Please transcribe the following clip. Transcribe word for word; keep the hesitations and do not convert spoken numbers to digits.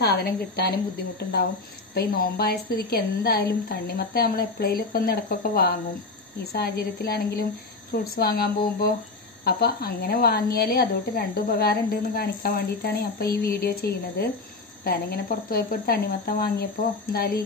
സാധനം കിട്ടാനും ബുദ്ധിമുട്ടുണ്ടാവും. അപ്പോൾ ഈ നോമ്പായ സ്ഥിതിക്ക് എന്തായാലും തണ്ണിമത്തൻ നമ്മൾ എപ്പോഴേലൊക്കെ ഒന്ന് ഇടയ്ക്കൊക്കെ വാങ്ങും. ഈ സാഹചര്യത്തിലാണെങ്കിലും ഫ്രൂട്ട്സ് വാങ്ങാൻ പോകുമ്പോൾ അപ്പോൾ അങ്ങനെ വാങ്ങിയാൽ അതോട്ട് രണ്ട് ഉപകാരം ഉണ്ടെന്ന് കാണിക്കാൻ വേണ്ടിയിട്ടാണ് അപ്പോൾ ഈ വീഡിയോ ചെയ്യുന്നത്. അപ്പം ഞാനിങ്ങനെ പുറത്ത് പോയപ്പോൾ ഒരു തണ്ണിമത്തൻ വാങ്ങിയപ്പോൾ എന്തായാലും.